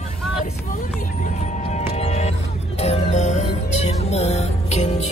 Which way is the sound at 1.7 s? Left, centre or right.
Left.